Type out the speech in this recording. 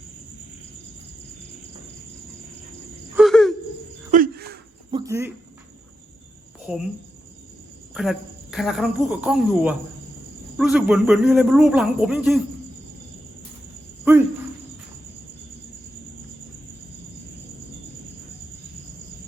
เฮ้ย เฮ้ย เมื่อกี้ ผม ขนาดกำลังพูดกับกล้องอยู่อะ รู้สึกเหมือนมีอะไรมาลูบหลังผมจริงๆ เฮ้ย